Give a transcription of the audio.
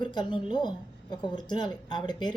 కర్నూలులో ఒక వృద్ధురాలు, ఆవిడ పేరు.